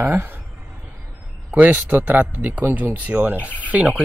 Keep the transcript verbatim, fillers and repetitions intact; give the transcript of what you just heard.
Questo tratto di congiunzione fino a qui.